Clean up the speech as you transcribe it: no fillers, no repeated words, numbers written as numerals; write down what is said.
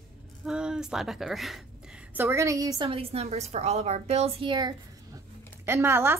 Slide back over. So we're going to use some of these numbers for all of our bills here. In my last